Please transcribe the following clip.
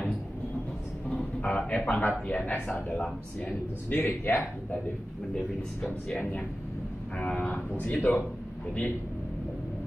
E pangkat INX adalah Cn itu sendiri ya. Kita mendefinisikan Cn-nya fungsi itu. Jadi